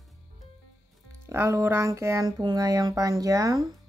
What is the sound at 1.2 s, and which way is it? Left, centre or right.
Speech, centre.